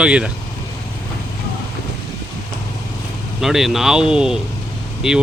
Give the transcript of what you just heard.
ಹೋಗಿದೆ ನೋಡಿ. ನಾವು ಈ.